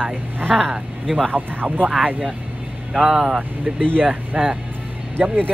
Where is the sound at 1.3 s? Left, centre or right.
Right.